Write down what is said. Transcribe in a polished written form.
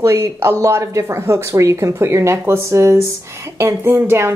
A lot of different hooks where you can put your necklaces. And then down